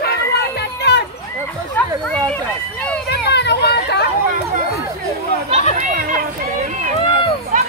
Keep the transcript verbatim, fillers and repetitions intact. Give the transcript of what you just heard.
Water done. The water.